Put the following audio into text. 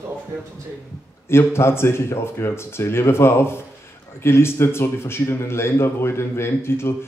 Aufgehört zu zählen. Ich habe tatsächlich aufgehört zu zählen. Ich habe vorher aufgelistet, so die verschiedenen Länder, wo ich den WM-Titel